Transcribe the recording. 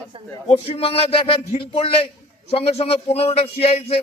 পশ্চিমবাংলাতে একটা ঢিল পড়লে সঙ্গে সঙ্গে 15টা সিআইএসএফ।